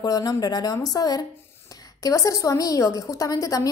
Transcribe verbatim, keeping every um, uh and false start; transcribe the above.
Recuerdo el nombre, ahora lo vamos a ver, que va a ser su amigo, que justamente también.